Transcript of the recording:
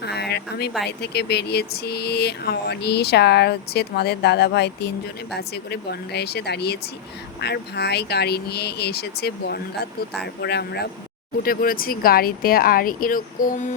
আর আমি বাড়ি থেকে বেরিয়েছি, অনিশ আর হচ্ছে তোমাদের দাদা ভাই তিনজনে বাসে করে বনগাঁ এসে দাঁড়িয়েছি। আর ভাই গাড়ি নিয়ে এসেছে বনগাঁ। তো তারপরে আমরা উঠে পড়েছি গাড়িতে। আর এরকম।